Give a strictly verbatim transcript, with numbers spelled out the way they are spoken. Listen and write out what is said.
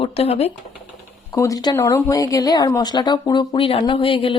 করতে হবে। কুঁদরিটা নরম হয়ে গেলে আর মশলাটাও পুরোপুরি রান্না হয়ে গেলে।